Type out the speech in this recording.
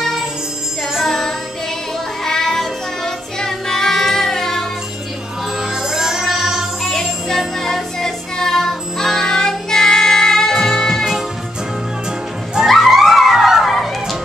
Don't think we'll have school tomorrow. Tomorrow it's supposed to snow all night.